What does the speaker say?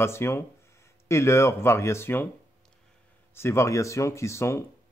Et leurs variations, ces variations qui sont